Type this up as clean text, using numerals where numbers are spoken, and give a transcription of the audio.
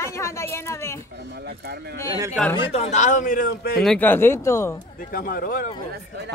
Anda llena de... En el carrito andado, mire, don Peyo. En el carrito. De camarógrafo.